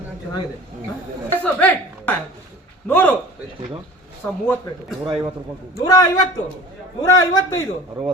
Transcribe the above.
ಚೆನ್ನಾಗಿದೆ. 100. 30 ಪ್ಲೇಟು. 150 ರೂಪಾಯಿ. 150, 155. 60.